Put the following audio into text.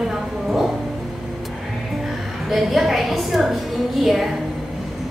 50. Dan dia kayaknya sih lebih tinggi ya.